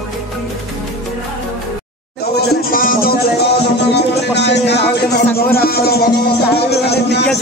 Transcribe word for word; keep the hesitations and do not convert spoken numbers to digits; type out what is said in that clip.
ମଜା ଲାଗେ। ଆଉ ଗୋଟେ ମୋ ସାଙ୍ଗ। ମାନେ।